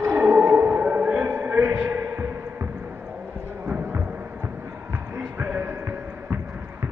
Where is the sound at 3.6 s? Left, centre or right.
Right.